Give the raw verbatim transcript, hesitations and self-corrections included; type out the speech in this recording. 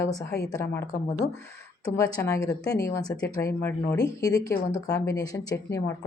ಸಹ ಈ ಥರ ಮಾಡ್ಕೊಬೋದು, ತುಂಬ ಚೆನ್ನಾಗಿರುತ್ತೆ. ನೀವು ಒಂದು ಸತಿ ಟ್ರೈ ಮಾಡಿ ನೋಡಿ. ಇದಕ್ಕೆ ಒಂದು ಕಾಂಬಿನೇಷನ್ ಚಟ್ನಿ ಮಾಡ್ಕೊಂಡು.